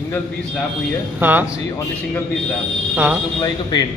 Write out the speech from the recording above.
Single piece wrap हुई है। हाँ। See only single piece wrap. हाँ। Look like a paint.